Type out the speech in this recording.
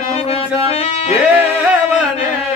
ಪುರುಷ ದೇವನೇ.